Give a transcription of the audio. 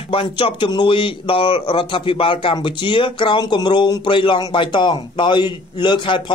បញ្ចប់ជំនួយដល់រដ្ឋាភិបាលកម្ពុជាក្រោមគម្រោងព្រៃឡង់បៃតងដោយលើកហេតុផល។